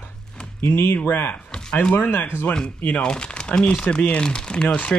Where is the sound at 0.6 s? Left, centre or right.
Left.